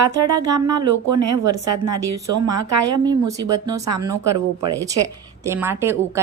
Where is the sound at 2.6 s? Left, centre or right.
Centre.